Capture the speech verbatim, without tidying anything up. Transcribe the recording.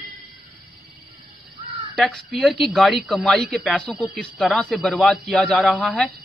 Tax payer की गाड़ी कमाई के पैसों को किस तरह से बर्बाद किया जा रहा है।